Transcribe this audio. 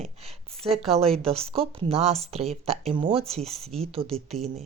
Це калейдоскоп настроїв та емоцій світу дитини.